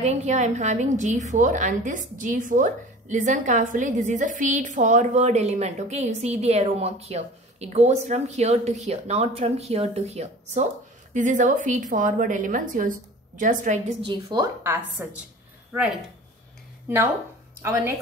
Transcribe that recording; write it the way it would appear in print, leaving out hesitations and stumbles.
Again here I am having G4, and this G4, listen carefully, this is a feed forward element. Okay, you see the arrow mark here. It goes from here to here, not from here to here. So this is our feed forward elements. You just write this G4 as such. Right. Now our next